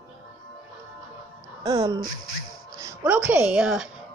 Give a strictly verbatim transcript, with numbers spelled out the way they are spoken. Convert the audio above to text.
Um, well, okay, uh,